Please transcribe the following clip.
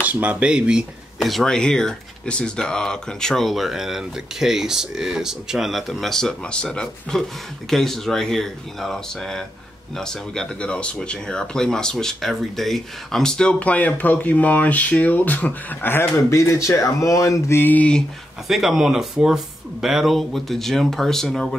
My baby is right here. This is the controller, and the case is, I'm trying not to mess up my setup. The case is right here, you know what I'm saying? You know what I'm saying? We got the good old Switch in here. I play my Switch every day. I'm still playing Pokemon Shield. I haven't beat it yet. I think I'm on the fourth battle with the gym person.